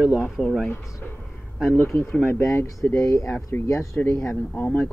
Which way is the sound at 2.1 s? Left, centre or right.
Left.